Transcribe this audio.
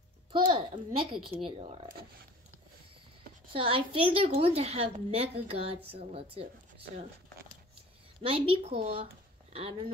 Put a Mecha King Ghidorah. So I think they're going to have Mecha Godzilla too. So might be cool. I don't know.